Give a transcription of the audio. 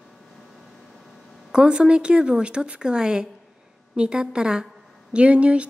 コンソメキューブを1つ加え、煮立ったら牛乳。